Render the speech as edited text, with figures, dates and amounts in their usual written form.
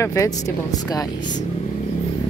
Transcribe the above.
Vegetables, guys.